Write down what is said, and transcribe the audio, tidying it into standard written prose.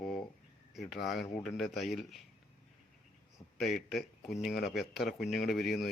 അപ്പോൾ ഈ ഡ്രാഗൺ ഫ്രൂട്ടിന്റെ തൈയിൽ മുട്ടയിട്ട് കുഞ്ഞുങ്ങൾ, അപ്പോൾ എത്ര കുഞ്ഞുങ്ങൾ വിരിയുന്നു.